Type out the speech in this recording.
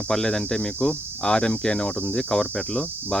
పర్లేదంటే మీకు RMK అని ఒకటి ఉంది కవర్పేటలో, బాగా.